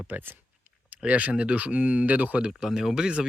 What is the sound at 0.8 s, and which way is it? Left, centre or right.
Speech, right.